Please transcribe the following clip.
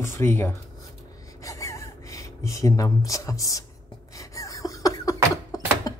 Free kah? Isi 6 saset.